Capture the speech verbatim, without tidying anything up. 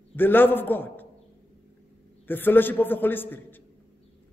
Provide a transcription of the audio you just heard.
The love of God, the fellowship of the Holy Spirit.